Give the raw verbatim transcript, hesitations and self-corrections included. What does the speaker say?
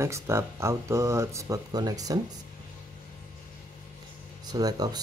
Next, tap auto hotspot connections. Select option.